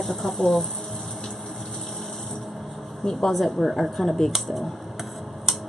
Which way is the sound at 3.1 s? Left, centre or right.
Centre.